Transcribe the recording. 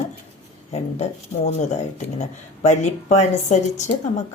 2 3 ഇതായിട്ടിങ്ങനെ വലിപ്പം അനുസരിച്ച് നമുക്ക്.